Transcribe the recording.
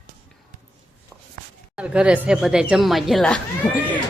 ઘરે છે બધા જમવા ગયેલા.